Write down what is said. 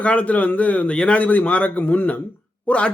காலத்தில் வந்து இந்த ஜனாதிபதி மாறக்கு முன்னம் ஒரு